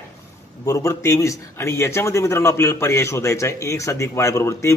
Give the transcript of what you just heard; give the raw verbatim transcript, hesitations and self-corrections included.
बरोबर तेवीस. आणि याच्यामध्ये मित्रांनो आपल्याला पर्याय शोधायचा आहे एक्स अधिक वाय बरोबर तेवीस.